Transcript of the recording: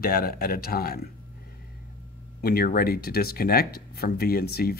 data at a time. When you're ready to disconnect from VNC